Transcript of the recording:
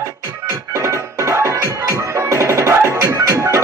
(no speech)